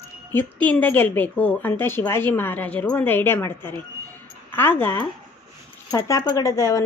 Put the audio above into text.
ಯುಕ್ತಿಯಿಂದ ಗೆಲ್ಲಬೇಕು ಅಂತ ಶಿವಾಜಿ ಮಹಾರಾಜರು ಒಂದು ಐಡಿಯಾ ಮಾಡ್ತಾರೆ. ಆಗ ಪ್ರತಾಪಗಡದ.